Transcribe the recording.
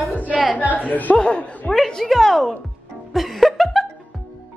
Yes. Where did you go?